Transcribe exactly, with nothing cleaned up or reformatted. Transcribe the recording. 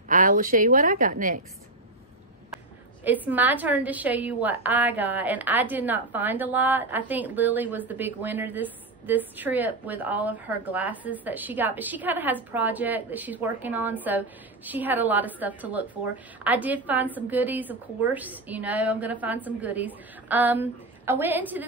I will show you what I got next. It's my turn to show you what I got, and I did not find a lot. I think Lily was the big winner this, this trip with all of her glasses that she got, but she kind of has a project that she's working on, so she had a lot of stuff to look for. I did find some goodies, of course. You know, I'm gonna find some goodies. Um, I went into this